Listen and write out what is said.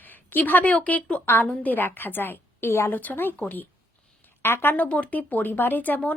কিভাবে ওকে একটু আনন্দে রাখা যায় এই আলোচনাই করি। একান্নবর্তী পরিবারে যেমন।